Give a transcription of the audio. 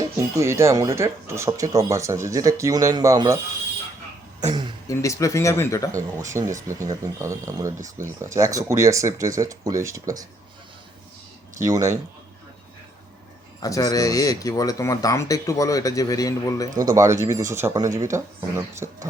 কিন্তু এটা অ্যামোলেডের সবচেয়ে টপ ভার্সন আছে, যেটা Q9 বা আমরা in display fingerprint এটা? অবশ্যই ডিসপ্লে ফিঙ্গারপ্রিন্ট পাবেন, অ্যামোলেড ডিসপ্লে যেটা আছে, 120 hertz refresh, full HD plus, Q9। আচ্ছা, আরে এ কি বলে, তোমার দামটা একটু বলো, এটা যে ভেরিয়েন্ট বললে। তো 12 জিবি 256 জিবিটা আপনার হচ্ছে।